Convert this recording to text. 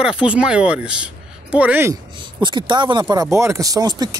Parafusos maiores. Porém, os que estavam na parabólica são os pequenos.